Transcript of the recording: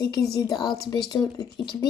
8, 7, 6, 5, 4, 3, 2, 1.